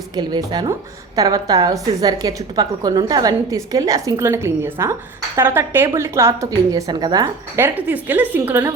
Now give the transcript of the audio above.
తీసుకెళ్ళి వేసాను. తర్వాత సిజర్కి చుట్టుపక్కల కొన్ని ఉంటే అవన్నీ తీసుకెళ్ళి ఆ సింక్లోనే క్లీన్ చేసాను. తర్వాత టేబుల్ని క్లాత్తో క్లీన్ చేశాను కదా, డైరెక్ట్ తీసుకెళ్ళి సింక్లోనే.